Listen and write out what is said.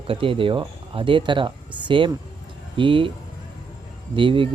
ಕಥೆ ಇದೆಯೋ ಅದೇ ಥರ ಸೇಮ್ ಈ ದೇವಿಗೂ.